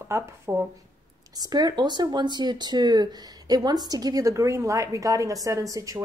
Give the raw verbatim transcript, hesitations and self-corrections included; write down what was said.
up for. Spirit also wants you to, it wants to give you the green light regarding a certain situation.